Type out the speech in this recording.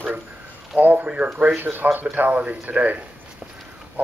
Group, all for your gracious hospitality today.